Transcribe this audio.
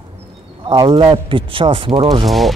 Але під час ворожого